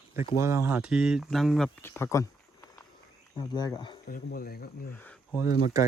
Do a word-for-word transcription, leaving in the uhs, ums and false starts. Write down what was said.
แต่กูว่าเราหาที่นั่งแบบพักก่อนอันดับแรกอะ ตอนนี้ก็หมดแรงก็เหนื่อย เพราะว่าเดินมาไกล